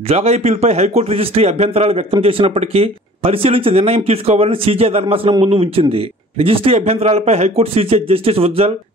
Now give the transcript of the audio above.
Jogayya పిల్పై high court registry అభ్యంతరాలు వ్యక్తం చేసినప్పటికీ పరిశీలించి నిర్ణయం తీసుకోవాలని సీజే ధర్మాసనం ముందు ఉంచింది. Registry అభ్యంతరాలపై high court CJ justice Ujjal,